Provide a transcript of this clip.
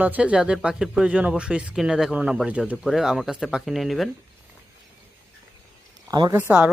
আছে। যাদের পাখির প্রয়োজন অবশ্যই স্ক্রিনে দেখানো নাম্বারে যোগাযোগ করে আমার কাছ থেকে পাখি নিয়ে নেবেন। আমার কাছে আরও।